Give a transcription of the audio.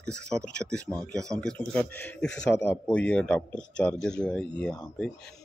के साथ और 36 माह की आसान किस्तों के साथ। इसके साथ आपको ये अडाप्टर चार्जर जो है ये यहाँ पे।